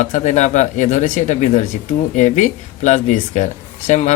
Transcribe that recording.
অর্থাৎ এটা আমরা এ ধরেছি, এটা বি ধরেছি, 2ab plus b square। Same।